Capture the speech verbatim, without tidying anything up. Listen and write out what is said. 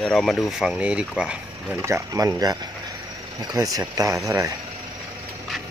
ดี๋ยวเรามาดูฝั่งนี้ดีกว่าเหมือนจะมันจะ ไม่ค่อยแสบตาเท่าไหร่